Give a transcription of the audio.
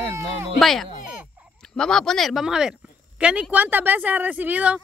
Vaya. Vamos a poner, vamos a ver. Kenny, ¿cuántas veces ha recibido?